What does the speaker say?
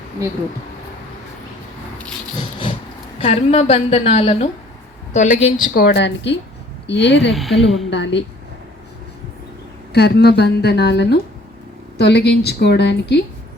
మీ group. కర్మ బంధనాలను తొలగించుకోవడానికి ఏ రెక్కలు ఉండాలి? కర్మ బంధనాలను తొలగించుకోవడానికి.